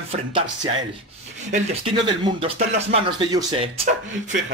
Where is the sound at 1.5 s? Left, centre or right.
Right.